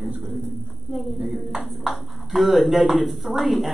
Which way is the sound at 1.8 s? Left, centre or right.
Centre.